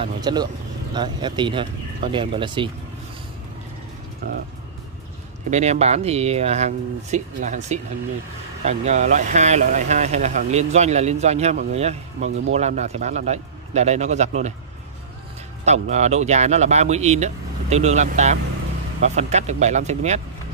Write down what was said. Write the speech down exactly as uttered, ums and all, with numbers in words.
Phẩm chất lượng. Đấy, ét ha, con đèn Blessing. Đó. Thì bên em bán thì hàng xịn là hàng xịn, hàng hàng loại hai là loại hai, hay là hàng liên doanh là liên doanh ha mọi người nhé. Mọi người mua làm nào thì bán làm đấy. Ở đây nó có dập luôn này. Tổng độ dài nó là ba mươi inch đó, tương đương năm mươi tám, và phần cắt được bảy mươi lăm xăng ti mét.